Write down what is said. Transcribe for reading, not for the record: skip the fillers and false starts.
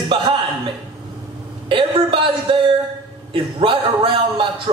Behind me. Everybody there is right around my truck.